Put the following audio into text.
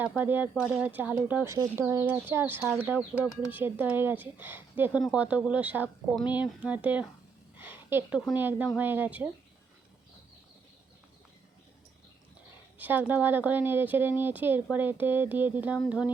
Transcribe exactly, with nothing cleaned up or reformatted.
চাপা দেওয়ার পরে হচ্ছে আলুটাও সেদ্ধ হয়ে গেছে আর শাকটাও পুরোপুরি সেদ্ধ হয়ে গেছে। দেখুন কতগুলো শাক কমে হতে একটুখানি একদম হয়ে গেছে। শাকটা ভালো করে নেড়ে চেড়ে নিয়েছি। এরপরে এতে দিয়ে দিলাম ধনে।